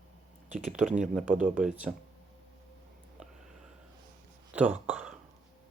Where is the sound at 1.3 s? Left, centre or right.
Right.